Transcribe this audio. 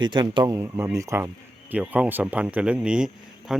ที่ท่านต้องมามีความเกี่ยวข้องสัมพันธ์กับเรื่องนี้ท่าน